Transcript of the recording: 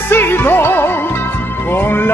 Con la